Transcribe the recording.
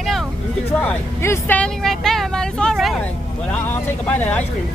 I know. You can try. You're standing right there. I might as well, right? Try, but I'll take a bite of that ice cream.